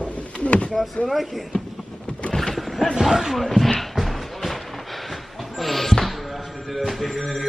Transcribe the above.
You move faster than I can. That's hardwood.